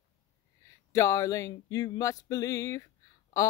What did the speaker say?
Darling, you must believe.